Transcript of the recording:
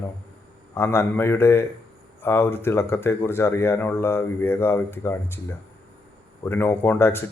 ആ നന്മയുടെ ആ ഒരു തിളക്കത്തെക്കുറിച്ച് അറിയാനുള്ള വിവേകം ആ വ്യക്തി കാണിച്ചില്ല. ഒരു നോ കോണ്ടാക്ട്.